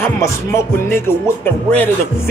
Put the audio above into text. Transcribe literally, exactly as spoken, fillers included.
I'ma smoke a nigga with the red of the.